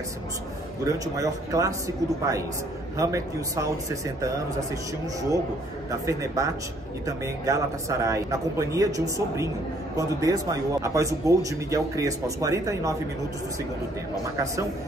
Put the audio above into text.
Durante o maior clássico do país. Ahmet Uysal, de 60 anos, assistiu um jogo da Fenerbahçe e também Galatasaray, na companhia de um sobrinho, quando desmaiou após o gol de Miguel Crespo aos 49 minutos do segundo tempo. A marcação